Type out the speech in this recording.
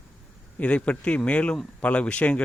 இதை பற்றி மேலும் பல விஷயங்கள்.